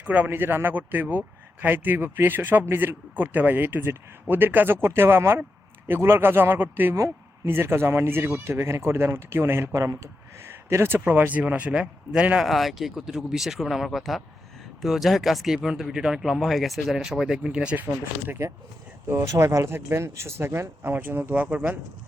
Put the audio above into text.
করে আবার নিজে রান্না করতে হইব, খাইতে হইব, ফ্রেশ সব নিজের করতে হবে, A to Z। ওদের কাজও করতে হবে আমার, এগুলোর কাজও আমার করতে হইব, নিজের কাজও আমার নিজেরই করতে হবে। এখানে করে দেওয়ার মতো কেউ নেই, হেল্প করার মতো। তো এটা হচ্ছে প্রবাস জীবন আসলে। জানি না কে কতটুকু বিশ্বাস করবেন আমার কথা। তো যাই হোক, আজকে এই পর্যন্ত। ভিডিওটা অনেক লম্বা হয়ে গেছে, জানি না সবাই দেখবেন কিনা শেষ পর্যন্ত শুরু থেকে। তো সবাই ভালো থাকবেন, সুস্থ থাকবেন, আমার জন্য দোয়া করবেন।